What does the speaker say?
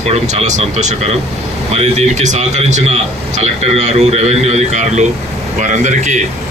చాలా సంతోషకరం. మరి దీనికి సహకరించిన కలెక్టర్ గారు, రెవెన్యూ అధికారులు వారందరికీ.